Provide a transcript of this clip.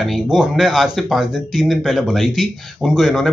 नहीं। वो हमने आज से 5 दिन 3 दिन पहले बुलाई थी, उनको इन्होंने।